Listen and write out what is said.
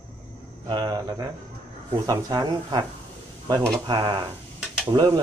แล้วนะหมูสามชั้นผัด ใบโหระพา ผมเริ่มเลย